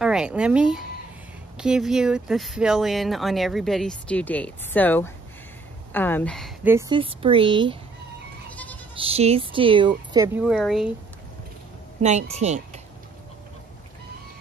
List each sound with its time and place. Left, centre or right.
0.0 s speech: centre
8.9 s speech: centre
12.0 s speech: right